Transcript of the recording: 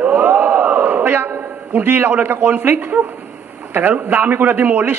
Kaya, kung di lang ako nagka-conflict, tagal, dami ko na demolish.